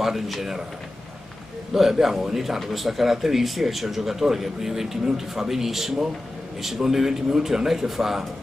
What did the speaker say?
In generale. Noi abbiamo ogni tanto questa caratteristica che c'è un giocatore che i primi 20 minuti fa benissimo e i secondi 20 minuti non è che fa.